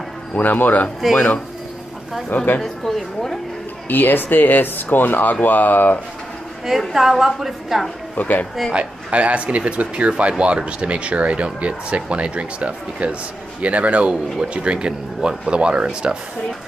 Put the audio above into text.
Una mora. Sí. Bueno. Acá está fresco de mora. Y este es con agua. Esta agua purificada. Okay. Sí. I'm asking if it's with purified water just to make sure I don't get sick when I drink stuff, because you never know what you're drinking with the water and stuff.